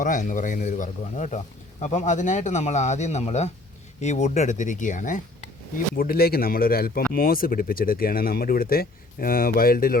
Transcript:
എന്ന് പറയുന്ന ഒരു വർഗ്ഗമാണ് കേട്ടോ. അപ്പം അതിനായിട്ട് നമ്മൾ ആദ്യം ഈ വുഡ് എടുത്തിരിക്കുകയാണ്. ഈ വുഡിലേക്ക് നമ്മളൊരു അല്പം മോസ് പിടിപ്പിച്ചെടുക്കുകയാണ്. നമ്മുടെ ഇവിടുത്തെ വൈൽഡിൽ.